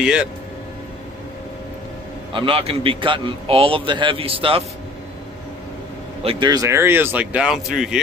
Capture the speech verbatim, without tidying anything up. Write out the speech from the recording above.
It. I'm not gonna be cutting all of the heavy stuff. Like there's areas like down through here.